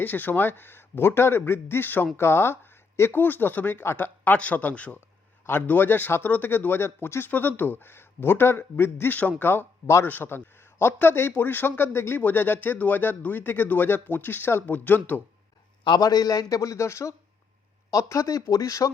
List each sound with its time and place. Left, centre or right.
0.0 s a man's voice: left
16.0 s a man's voice: left